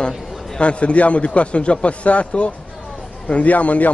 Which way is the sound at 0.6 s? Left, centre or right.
Left.